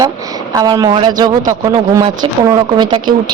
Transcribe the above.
আমার মহারাজবাবু তখনও ঘুমাচ্ছে, কোনো রকমে তাকে উঠিয়ে।